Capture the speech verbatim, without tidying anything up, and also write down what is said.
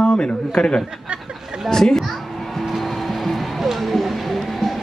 Más o menos, en cargar. ¿Sí?